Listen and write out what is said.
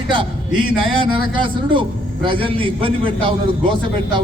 ఈ నయా నరకాసురుడు ప్రజల్ని ఇబ్బంది పెడతా ఉన్నాడు, గోస పెడతా.